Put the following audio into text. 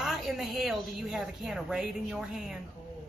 Why in the hell do you have a can of Raid in your hand?